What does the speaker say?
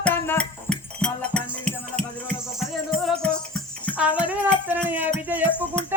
అన్న మళ్ళా పందిరితే మళ్ళీ 10 రోజులకు 15 రోజులకు అవని నత్తనని ఆ బిడ్డ చెప్పుకుంటా.